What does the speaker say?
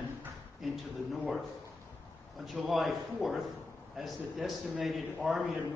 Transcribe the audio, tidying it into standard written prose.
Into the north. On July 4th, as the decimated Army of